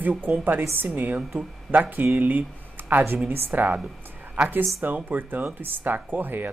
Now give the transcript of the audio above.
Comparecimento daquele administrado. A questão, portanto, está correta.